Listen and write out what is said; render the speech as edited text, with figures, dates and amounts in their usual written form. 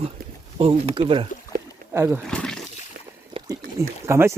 어우, 미끄러라. 아이고. 가만히 있어.